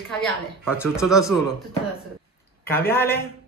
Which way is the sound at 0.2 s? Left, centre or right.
Centre.